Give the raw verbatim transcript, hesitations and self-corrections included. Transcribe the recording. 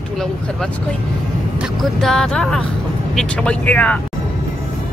Tunel u Hrvatskoj. Tako da, da, vidjet ćemo i njega.